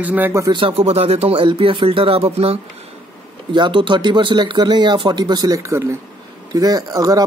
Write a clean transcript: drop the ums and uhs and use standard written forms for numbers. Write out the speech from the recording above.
मैं एक बार फिर से आपको बता देता हूँ, LPF filter आप अपना या तो 30 पर सिलेक्ट कर लें या 40 पर सिलेक्ट कर लें, ठीक है। अगर आप